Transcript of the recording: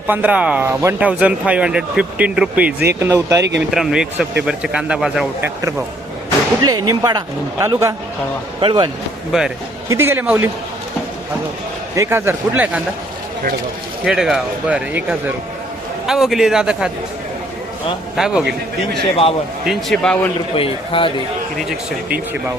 15, ₹1515. 1/9 तारीख आहे मित्रांनो, 1 सप्टेंबरचे कांदा बाजार, ट्रॅक्टर भाव. कुठले? निमपाडा, तालुका कळवण. बर, किती गेले माऊली? 1000. कुठला आहे कांदा? खेडगाव. खेडगाव. बर, 1000 रुपये. काय भाव गेली दादा खाद? काय भाव गेली? 352. 352 रुपये खाद आहे, रिजेक्शन 352.